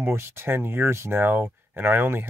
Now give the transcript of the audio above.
Almost 10 years now, and I only